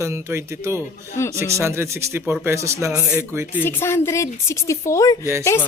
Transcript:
2022, 664 pesos lang ang equity. 664 Yes, ma'am.